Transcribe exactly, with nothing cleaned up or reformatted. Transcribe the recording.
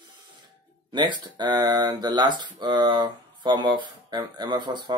Next, uh, the last uh, form of amorphous form.